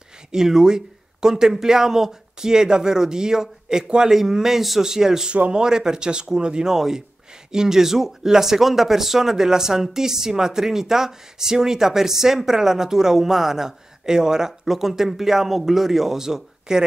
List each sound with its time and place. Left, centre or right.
0.3 s speech: centre
5.3 s speech: right